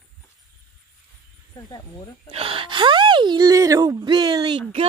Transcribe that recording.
So is that water for the Hey, little Billy.